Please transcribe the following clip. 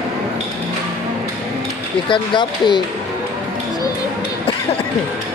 Ikan gapi.